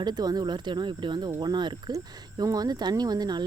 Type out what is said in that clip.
அடுத்து வந்து உலர்த்தினோம் இப்படி வந்து ஒவ்வொன்றா இருக்குது. இவங்க வந்து தண்ணி வந்து நல்லா.